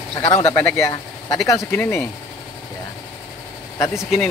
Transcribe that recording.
Sekarang udah pendek ya. Tadi kan segini nih. Ya. Tadi segini.